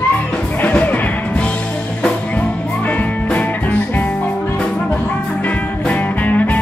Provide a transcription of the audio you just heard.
In the cold, cold water, push the old man from behind.